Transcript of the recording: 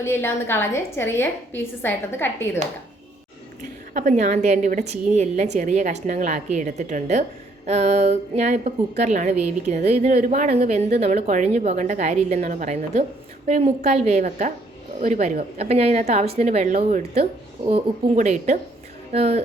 തൊലിയെല്ലാം ഒന്ന് കളഞ്ഞ് ചെറിയ പീസസ് ആയിട്ടൊന്ന് കട്ട് ചെയ്ത് വെക്കാം. അപ്പം ഞാൻ ദേണ്ട ഇവിടെ ചീനിയെല്ലാം ചെറിയ കഷ്ണങ്ങളാക്കി എടുത്തിട്ടുണ്ട്. ഞാനിപ്പോൾ കുക്കറിലാണ് വേവിക്കുന്നത്. ഇതിന് ഒരുപാട് അങ്ങ് വെന്ത് നമ്മൾ കുഴഞ്ഞു പോകേണ്ട കാര്യമില്ലെന്നാണ് പറയുന്നത്. ഒരു മുക്കാൽ വേവൊക്കെ ഒരു പരുവം. അപ്പം ഞാൻ ഇതിനകത്ത് ആവശ്യത്തിന് വെള്ളവും എടുത്ത് ഉപ്പും കൂടെ ഇട്ട്.